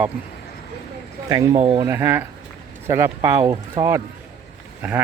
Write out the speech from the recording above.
แตงโมนะฮะ ซาลาเปาทอด นะฮะ